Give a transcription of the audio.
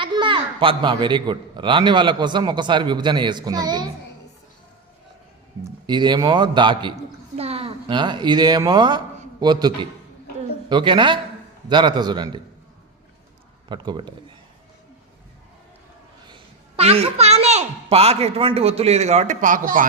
Padma, very good. రాని వాళ్ళ కోసం ఒకసారి విభజన చేసుకుందాం దీన్ని. ఇదేమో దాకి, ఇదేమో ఒత్తుకి. ఓకేనా? జాగ్రత్త చూడండి, పట్టుకోబెట్టాలి. పాకు ఎటువంటి ఒత్తు లేదు కాబట్టి పాకు.